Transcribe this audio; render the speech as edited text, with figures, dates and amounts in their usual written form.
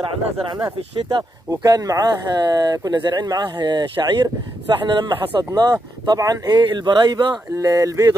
زرعناه في الشتاء، وكان معاه، كنا زارعين معاه شعير. فإحنا لما حصدناه طبعا إيه البرايبه البيضة.